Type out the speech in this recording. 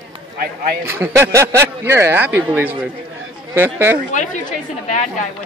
I am. You're a happy policeman. What if you're chasing a bad guy?